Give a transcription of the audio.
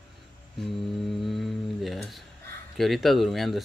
Dios. Que ahorita durmiendo.